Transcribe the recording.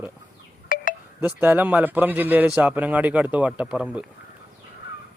ഇത് സ്ഥലം മലപ്പുറം ജില്ലയിലെ ചാപ്പനങ്ങാടിക്ക് അടുത്ത് വട്ടപ്പറമ്പ്.